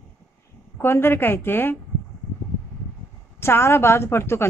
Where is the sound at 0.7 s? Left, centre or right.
Left.